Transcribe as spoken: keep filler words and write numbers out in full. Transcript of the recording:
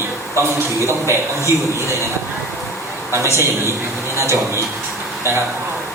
ต้องถือต้องแบกต้องหิ้วอย่างนี้เลยนะครับ มันไม่ใช่อย่างนี้มันไม่ใช่หน้าจออย่างนี้นะครับ